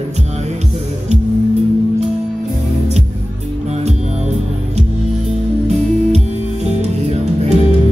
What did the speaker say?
ไทยเคย บ้านเรา ยังเป็น